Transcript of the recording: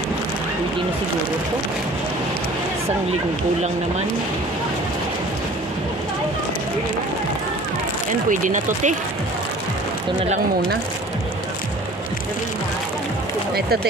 Pwede na siguro to. Isang linggo lang naman. Yan, pwede na to, te. Ito na lang muna. Ito, te.